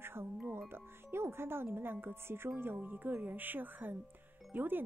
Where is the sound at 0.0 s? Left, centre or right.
Right.